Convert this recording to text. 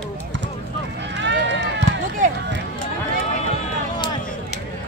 Look at.